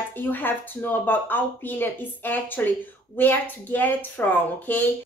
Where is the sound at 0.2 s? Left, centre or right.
Left.